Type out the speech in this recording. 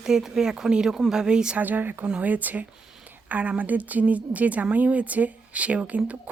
তো এখন এরকমভাবেই সাজার এখন হয়েছে। আর আমাদের যে জামাই হয়েছে সেও কিন্তু।